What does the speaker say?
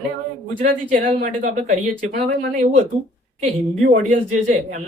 અને હવે ગુજરાતી ચેનલ માટે તો આપણે કરીએ જ છીએ, પણ હવે મને એવું હતું કે હિન્દી ઓડિયન્સ જે છે એમના.